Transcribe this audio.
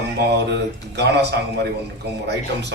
ஒரு கானா சாங் மாதிரி ஒன்று இருக்கும், ஒரு ஐட்டம்.